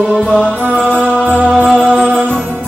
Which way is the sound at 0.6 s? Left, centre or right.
Right.